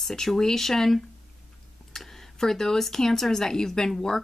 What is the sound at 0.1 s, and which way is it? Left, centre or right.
Speech, centre.